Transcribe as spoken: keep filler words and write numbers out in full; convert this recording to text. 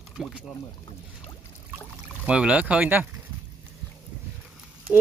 មើលលើឃើញតា។